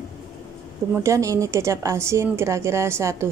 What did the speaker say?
Kemudian ini kecap asin kira-kira 1